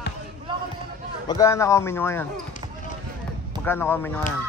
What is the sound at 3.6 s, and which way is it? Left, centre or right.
Speech, centre.